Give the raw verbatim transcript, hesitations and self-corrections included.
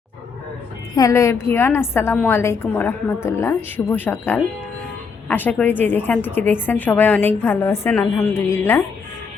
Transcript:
Hello everyone, আসসালামু আলাইকুম রহমতুল্লাহ, শুভ সকাল। আশা করি যে যেখান থেকে দেখছেন সবাই অনেক ভালো আছেন, আলহামদুলিল্লাহ।